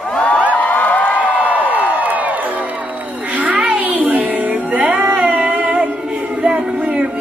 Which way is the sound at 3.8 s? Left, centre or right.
Right.